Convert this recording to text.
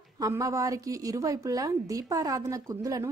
అమ్మవారికి ఇరువైపులా దీపారాధన కుందులను